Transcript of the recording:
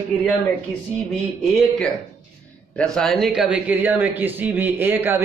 अभिक्रिया में किसी भी एक रासायनिक अभिक्रिया में किसी भी एक।